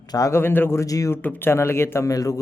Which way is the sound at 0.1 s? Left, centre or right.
Left.